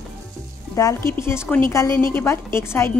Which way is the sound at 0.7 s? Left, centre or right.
Centre.